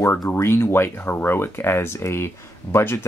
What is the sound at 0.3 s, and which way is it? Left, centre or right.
Speech, left.